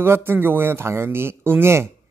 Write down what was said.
같은 경우에는 당연히 응애.